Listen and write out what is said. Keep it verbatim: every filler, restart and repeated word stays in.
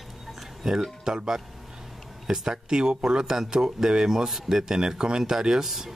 El TalkBack está activo, por lo tanto debemos de tener comentarios.